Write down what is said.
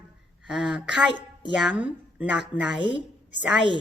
ไข้อย่างหนักในไส้